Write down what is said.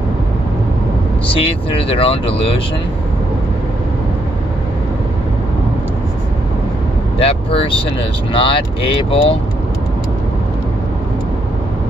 See through their own delusion, that person is not able